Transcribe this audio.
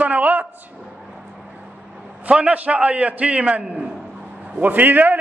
سنوات فنشأ يتيما، وفي ذلك.